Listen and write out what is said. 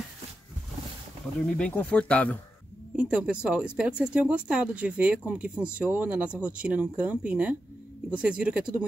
Pra dormir bem confortável. Então, pessoal, espero que vocês tenham gostado de ver como que funciona a nossa rotina num camping, né? E vocês viram que é tudo muito